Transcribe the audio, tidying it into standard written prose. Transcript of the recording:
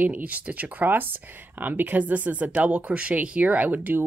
In each stitch across. Because this is a double crochet here, I would do